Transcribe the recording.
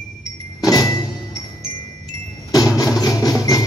(no speech)